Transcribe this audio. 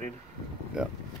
Yeah.